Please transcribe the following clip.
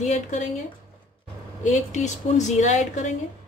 Add करेंगे, 1 teaspoon ज़ीरा add करेंगे।